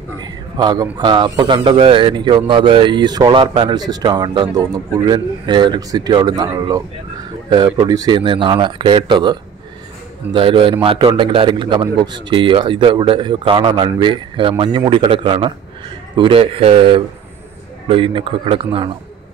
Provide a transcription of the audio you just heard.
ഭാഗം. അപ്പോൾ കണ്ടത് എനിക്ക് തോന്നുന്നത് ഈ സോളാർ പാനൽ സിസ്റ്റമാണ് കണ്ടതെന്ന് തോന്നുന്നു. മുഴുവൻ ഇലക്ട്രിസിറ്റി അവിടെ നിന്നാണല്ലോ പ്രൊഡ്യൂസ് ചെയ്യുന്നതെന്നാണ് കേട്ടത്. എന്തായാലും അതിന് മാറ്റം ഉണ്ടെങ്കിൽ ആരെങ്കിലും കമൻറ്റ് ബോക്സ് ചെയ്യുക. ഇത് ഇവിടെ കാണാൻ റൺവേ മഞ്ഞുമൂടി കിടക്കുകയാണ്. ദൂരെ പ്ലെയിനൊക്കെ കിടക്കുന്നതാണ്.